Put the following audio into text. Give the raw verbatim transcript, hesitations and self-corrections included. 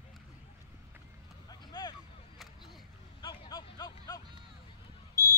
Make a miss. No, no, no, no.